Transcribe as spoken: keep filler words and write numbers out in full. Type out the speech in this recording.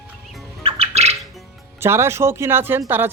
যারা শৌখিন আছেন তারা।